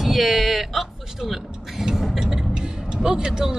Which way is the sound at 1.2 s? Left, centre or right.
Centre.